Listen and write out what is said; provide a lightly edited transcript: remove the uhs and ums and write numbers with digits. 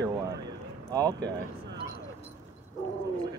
Or what? Oh, okay.